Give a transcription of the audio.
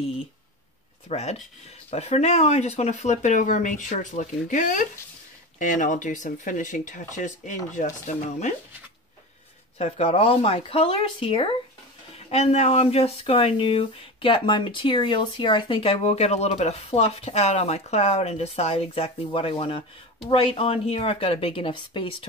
The thread. But for now, I just want to flip it over and make sure it's looking good. And I'll do some finishing touches in just a moment. So I've got all my colors here. And now I'm just going to get my materials here. I think I will get a little bit of fluff to add on my cloud and decide exactly what I want to write on here. I've got a big enough space to